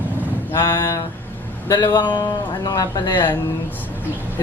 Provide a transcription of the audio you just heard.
Dalawang ano nga pala yan.